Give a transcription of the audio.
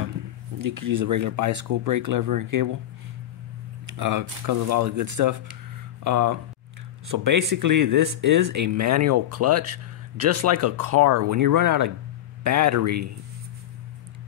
You could use a regular bicycle brake lever and cable. Comes with all the good stuff. So basically, this is a manual clutch, just like a car. When you run out of battery,